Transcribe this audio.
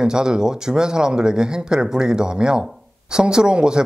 자들도 주변 사람들에게 행패를 부리기도 하며 성스러운 곳에